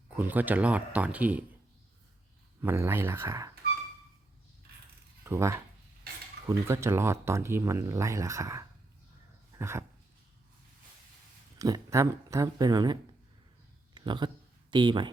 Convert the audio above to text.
คุณก็จะรอดตอนที่มันไล่ราคา ถูกปะคุณก็จะรอดตอนที่มันไล่ราคานะครับ เนี่ยถ้าเป็นแบบนี้เราก็ตีใหม่